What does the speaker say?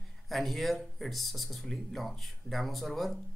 And here it's successfully launched demo server.